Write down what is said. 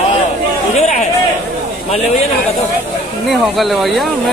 नहीं होगा लेवैया।